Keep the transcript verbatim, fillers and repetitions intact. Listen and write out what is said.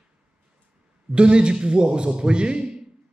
Donner du pouvoir aux employés.